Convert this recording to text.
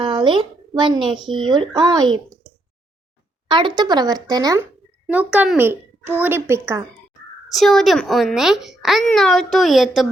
വന്നഹിയുൽ ഗായിബ്. അടുത്ത പ്രവർത്തനം നുക്കമ്മിൽ, പൂരിപ്പിക്കാം. ചോദ്യം 1. അന്നൗത്തു.